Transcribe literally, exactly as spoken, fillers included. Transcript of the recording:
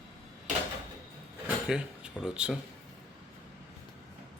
Okay, చూడవచ్చు.